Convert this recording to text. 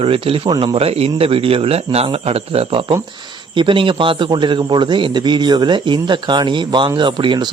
Telephone நம்பரை இந்த வீடியோவில் நாங்கள் அடுத்ததாக பார்ப்போம். இப்போ நீங்கள் பார்த்து கொண்டிருக்கும் பொழுது இந்த வீடியோவில் இந்த காணியை வாங்க அப்படின்னு.